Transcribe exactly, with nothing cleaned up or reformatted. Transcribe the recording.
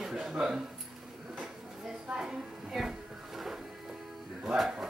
Push the button. This button? Here. The black part.